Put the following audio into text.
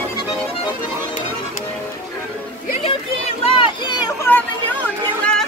Я любила, и он любила.